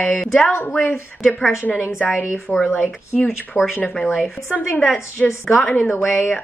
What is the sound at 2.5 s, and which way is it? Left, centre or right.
Speech, left.